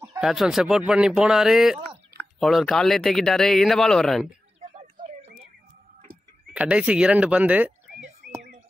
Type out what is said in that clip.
Batsman support பண்ணி போனார். Bowler காலிலே தேக்கிட்டாரு. இந்த பால் ஒரு ரன். கடைசி 2 பந்து.